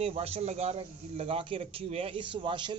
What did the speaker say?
वाशल लगा के रखी हुई है। इस वाशल।